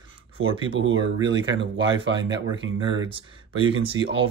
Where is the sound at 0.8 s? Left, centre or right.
Right.